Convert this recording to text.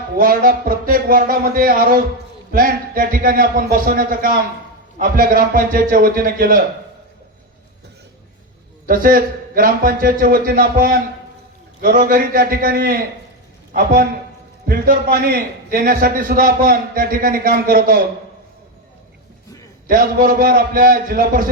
प्रत्येक वार्डामध्ये RO plant त्या ठिकाणी आपण बसवण्याचं काम आपल्या ग्रामपंचायतच्या वतीनं केलं. तसेच ग्रामपंचायतच्या वतीनं आपण घरोघरी त्या ठिकाणी आपण फिल्टर पाणी देण्यासाठी सुद्धा आपण त्या ठिकाणी काम करत आहोत. त्याचबरोबर आपल्या जिल्हा परिषद.